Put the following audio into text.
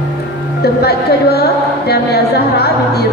Tempat kedua, Damia Zahra binti.